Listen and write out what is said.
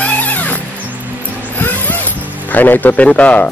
ภายในตัวเต็นท์ก็